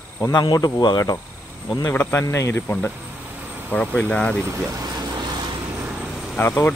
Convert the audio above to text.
ഒന്ന് അങ്ങോട്ട് പോവാ കേട്ടോ, ഒന്ന് ഇവിടെ തന്നെ ഇരിപ്പുണ്ട്, കുഴപ്പമില്ലാതിരിക്കുക. അകത്തോട്ട്.